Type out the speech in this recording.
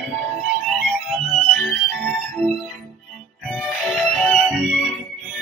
(no speech)